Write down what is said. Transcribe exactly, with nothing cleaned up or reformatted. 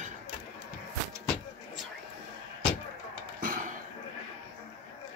Sorry.